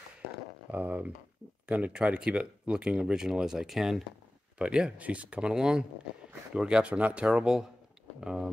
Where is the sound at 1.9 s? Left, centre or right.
Centre.